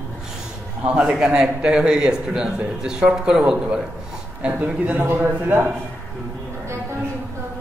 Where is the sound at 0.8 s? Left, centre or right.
Centre.